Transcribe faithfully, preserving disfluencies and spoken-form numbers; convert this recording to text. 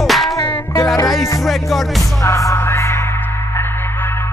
De la Raíz Records.